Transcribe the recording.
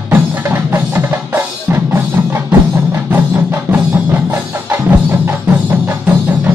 (no speech)